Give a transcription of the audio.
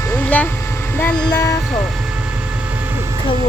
และด้านหน้าของ ขบ